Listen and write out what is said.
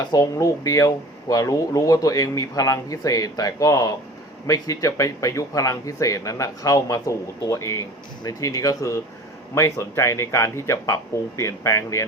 ทรงลูกเดียวว่ารู้ว่าตัวเองมีพลังพิเศษ แต่ก็ไม่คิดจะไปประยุกต์พลังพิเศษนั้นนะเข้ามาสู่ตัวเอง ในที่นี้ก็คือไม่สนใจในการที่จะปรับปรุงเปลี่ยนแปลงเรียน